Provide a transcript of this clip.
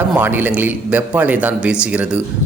மாநிலங்களில் வெப்ப அலைதான் வீசுகிறது.